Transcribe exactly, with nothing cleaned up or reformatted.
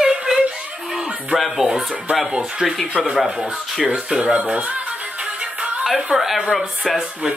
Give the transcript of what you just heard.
Bitch. Rebels, rebels, drinking for the rebels. Cheers to the rebels. I'm forever obsessed with